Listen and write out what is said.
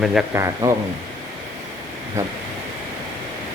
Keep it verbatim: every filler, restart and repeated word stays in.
บรรยากาศห้อง ครับ